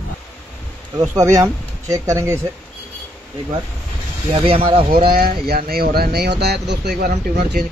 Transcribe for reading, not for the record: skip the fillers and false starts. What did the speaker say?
तो दोस्तों अभी हम चेक करेंगे इसे एक बार कि अभी हमारा हो रहा है या नहीं हो रहा है। नहीं होता है तो दोस्तों एक बार हम ट्यूनर चेंज।